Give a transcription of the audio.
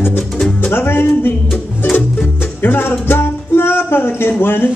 Loving me. You're not a drop in the bucket when it